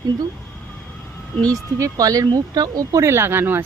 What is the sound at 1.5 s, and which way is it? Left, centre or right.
Speech, right.